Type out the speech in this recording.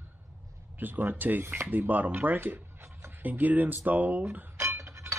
Just going to take the bottom bracket and get it installed.